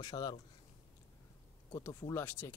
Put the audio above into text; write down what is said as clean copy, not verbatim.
অসাধারণ, কত ফুল আসছে।